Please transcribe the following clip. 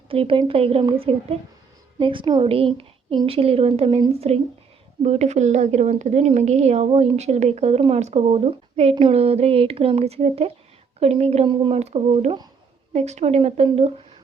3.5 ಗ್ರಾಮ್ಗೆ ಸಿಗುತ್ತೆ. ನೆಕ್ಸ್ಟ್ ನೋಡಿ, ಇಂಗ್ಶಿಲಿರುವಂಥ men's ring, beautiful ಆಗಿರುವಂಥದ್ದು. ನಿಮಗೆ ಯಾವ ಇಂಗ್ಶಿಲ್ ಬೇಕಾದರೂ ಮಾಡಿಸ್ಕೋಬೋದು. ವೇಟ್ ನೋಡೋದಾದರೆ 8 ಗ್ರಾಮ್ಗೆ ಸಿಗುತ್ತೆ. ಕಡಿಮೆ ಗ್ರಾಮ್ಗೂ ಮಾಡಿಸ್ಕೋಬೋದು. ನೆಕ್ಸ್ಟ್ ನೋಡಿ, ಮತ್ತೊಂದು.